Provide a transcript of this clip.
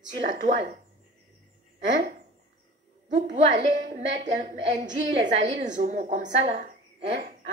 Sur la toile. Hein? Vous pouvez aller mettre, induire les Aline Zomo comme ça là. Hein?